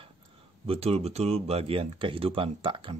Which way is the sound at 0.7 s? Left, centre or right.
Right.